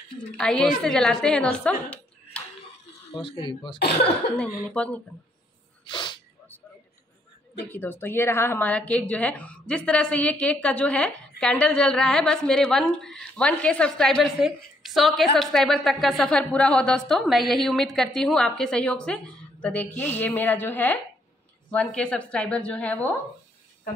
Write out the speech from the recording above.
आइए इसे जलाते हैं दोस्तों। पॉज करिए, पॉज करिए। नहीं नहीं नहीं, पॉज नहीं करना। देखिए दोस्तों, ये रहा हमारा केक जो है, जिस तरह से ये केक का जो है कैंडल जल रहा है, बस मेरे 1K subscriber से 100K subscriber तक का सफ़र पूरा हो दोस्तों, मैं यही उम्मीद करती हूँ आपके सहयोग से। तो देखिए ये मेरा जो है 1K subscriber जो है वो।